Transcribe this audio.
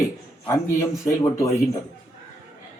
அங்கேயும் செயல்பட்டு வருகின்றது.